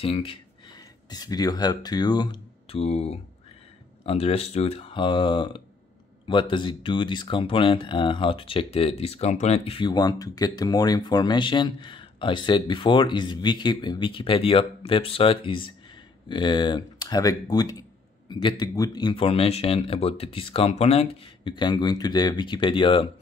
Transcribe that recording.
Think this video helped you to understood how, what does it do, this component, and how to check this component. If you want to get the more information, I said before, is Wikipedia website is have a good, get the good information about this component. You can go into the Wikipedia.